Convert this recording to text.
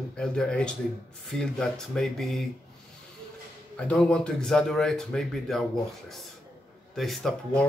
Elder age, they feel that maybe, I don't want to exaggerate, maybe they are worthless. They stop.